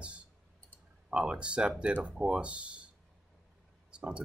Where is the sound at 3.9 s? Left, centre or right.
Centre.